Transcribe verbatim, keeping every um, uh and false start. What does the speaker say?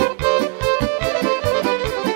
(no speech)